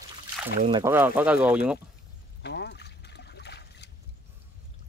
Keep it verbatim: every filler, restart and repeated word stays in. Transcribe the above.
Mương này có có cá rô Dương Út.